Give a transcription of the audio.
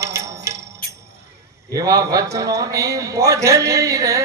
એવા વચનોની બોધેલી રે.